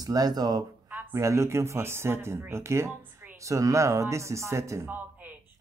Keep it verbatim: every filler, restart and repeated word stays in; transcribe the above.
Slide up, we are looking for setting. Okay, so now this is setting.